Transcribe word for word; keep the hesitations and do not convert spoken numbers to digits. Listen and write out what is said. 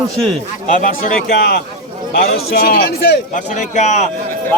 বারোশো টাকা, বারোশো, বারোশো টাকা।